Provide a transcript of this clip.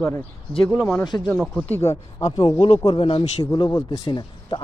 করেন, যেগুলো মানুষের জন্য ক্ষতিকর আপনি ওগুলো করবেন, আমি সেগুলো বলতেছি না। তো।